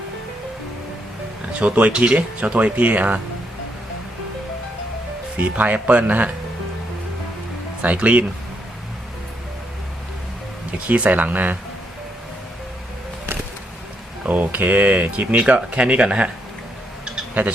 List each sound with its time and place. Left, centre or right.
1.5 s speech: right
5.4 s speech: right
7.8 s speech: right
10.8 s speech: right
14.3 s speech: right
17.4 s speech: right